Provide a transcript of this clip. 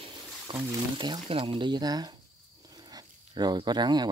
Con gì mà nó kéo cái lòng mình đi vậy ta? Rồi có rắn nha.